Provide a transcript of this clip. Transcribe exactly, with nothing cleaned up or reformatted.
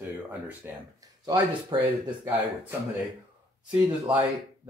to understand. So I just pray that this guy would someday see the light.